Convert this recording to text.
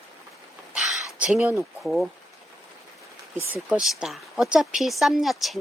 다 쟁여놓고 있을 것이다. 어차피 쌈야채.